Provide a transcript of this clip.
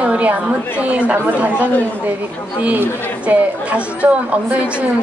우리 안무팀, 안무 단장님들이 이제 다시 좀 엉덩이 춤.